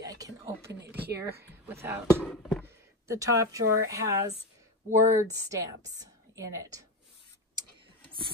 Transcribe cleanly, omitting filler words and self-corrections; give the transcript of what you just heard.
I can open it here without. The top drawer has word stamps in it.